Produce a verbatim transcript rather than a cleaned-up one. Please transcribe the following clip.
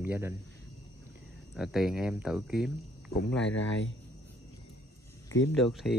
Gia đình. Tiền em tự kiếm cũng lai rai, kiếm được thì.